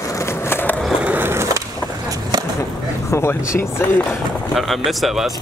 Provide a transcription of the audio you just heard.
What did she say? I missed that last